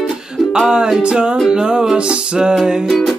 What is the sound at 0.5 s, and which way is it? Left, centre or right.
Music, centre.